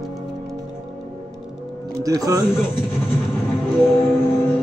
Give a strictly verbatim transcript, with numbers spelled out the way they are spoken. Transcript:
Mon téléphone.